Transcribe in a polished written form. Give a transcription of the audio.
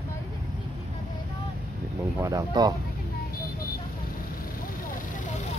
Những bông hoa đào to.